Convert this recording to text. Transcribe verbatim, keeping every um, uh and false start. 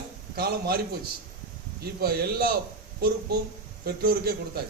காலம் மாறி போச்சு. இப்போ எல்லா பொறுப்பும் பெற்றோருக்கே கொடுத்தாச்சு.